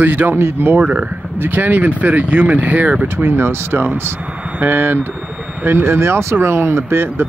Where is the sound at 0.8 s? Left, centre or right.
Right.